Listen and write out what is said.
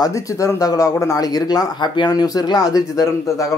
அதிர்ச்சி தரும் தகவலாக கூட நாளைக்கு இருக்கலாம். ஹாப்பியான நியூஸ் இருக்கலாம், அதிர்ச்சி தரும் தகவல்.